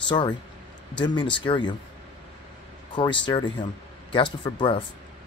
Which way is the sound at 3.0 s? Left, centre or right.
Centre.